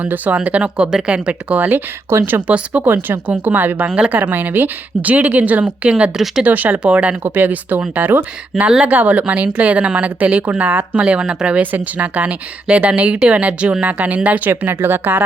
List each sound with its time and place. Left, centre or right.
0.0 s a woman's voice: right
2.1 s speech: right
2.5 s a woman's voice: right
3.8 s speech: right
4.1 s a woman's voice: right
6.4 s a woman's voice: right
7.3 s a woman's voice: right
11.0 s speech: right
11.6 s a woman's voice: right
14.6 s speech: right